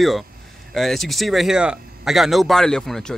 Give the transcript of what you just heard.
As you can see right here, I got no body lift on the truck.